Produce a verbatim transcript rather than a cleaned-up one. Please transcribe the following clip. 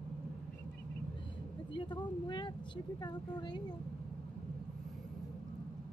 Elle dit, il y a trop de mouettes, je sais plus par où courir.